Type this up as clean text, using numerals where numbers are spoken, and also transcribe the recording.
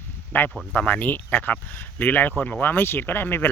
ได้ผลประมาณนี้นะครับ หรือหลายคนบอกว่าไม่ฉีดก็ได้ไม่เป็น